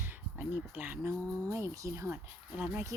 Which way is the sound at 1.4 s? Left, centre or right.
Right.